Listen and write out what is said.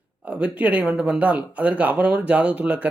வெற்றி அடைய வேண்டுமென்றால் அதற்கு அவரவர் ஜாதகத்தில் உள்ள.